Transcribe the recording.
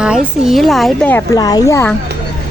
ายสีหลายแบบหลายอย่าง